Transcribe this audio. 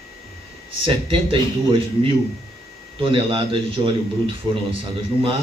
72 mil toneladas de óleo bruto foram lançadas no mar.